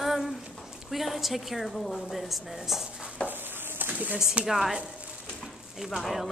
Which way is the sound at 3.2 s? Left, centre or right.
Right.